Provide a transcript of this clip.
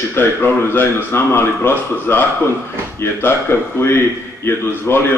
Taj problem zajedno s nama, ali prosto zakon je takav koji je dozvolio.